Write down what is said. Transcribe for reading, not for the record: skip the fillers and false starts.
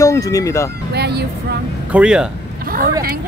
중입니다. Where are you from? Korea. Korea.